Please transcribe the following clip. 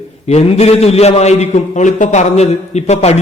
എന്തിനു തുല്യമായിരിക്കും? നമ്മളിപ്പോ പറഞ്ഞത്, ഇപ്പൊ.